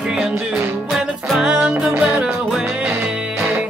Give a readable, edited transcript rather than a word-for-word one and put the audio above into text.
Can do, and let's find a better way.